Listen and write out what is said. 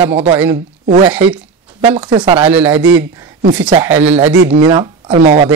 موضوع واحد، بل الاقتصار على العديد، انفتاح على العديد من المواضيع.